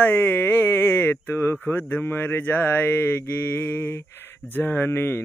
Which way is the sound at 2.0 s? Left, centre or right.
Left.